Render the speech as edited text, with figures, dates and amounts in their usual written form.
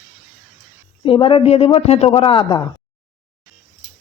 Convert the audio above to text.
এবারে দিয়ে দেবো থেঁতো করা আদা।